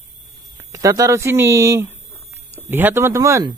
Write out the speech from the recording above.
Kita taruh sini. Lihat teman-teman.